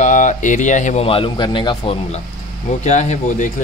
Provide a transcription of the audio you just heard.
का एरिया है वो मालूम करने का फार्मूला वो क्या है वो देख।